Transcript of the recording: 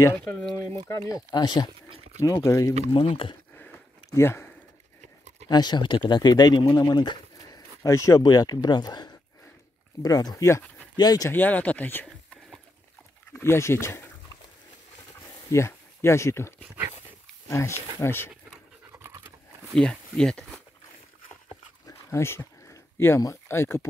Ia. Altfel nu îi mâncam eu. Așa. Nu, că îi mănâncă. Ia. Așa, uite că dacă îi dai din mână, mănâncă. Așa, băiatul, bravo. Bravo. Ia. Ia aici, ia la tata aici. Ia și aici. Ia, ia și tu. Așa, așa. Ia, iată. Așa. Ia, mă, hai că